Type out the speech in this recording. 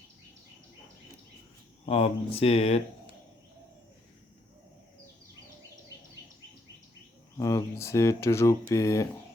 Object RuPay.